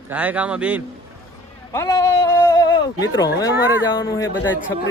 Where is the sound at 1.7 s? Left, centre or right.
Centre.